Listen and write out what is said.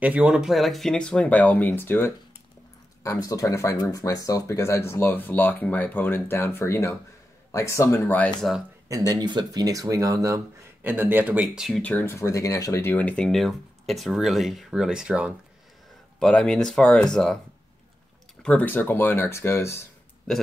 If you want to play like Phoenix Wing, by all means do it. I'm still trying to find room for myself because I just love locking my opponent down for, you know, like summon Raiza, and then you flip Phoenix Wing on them, and then they have to wait 2 turns before they can actually do anything new. It's really, really strong. But I mean, as far as Perfect Circle Monarchs goes, this